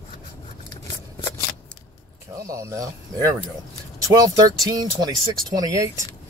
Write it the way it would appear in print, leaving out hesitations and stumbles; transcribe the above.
Come on now. There we go. 12, 13, 26, 28.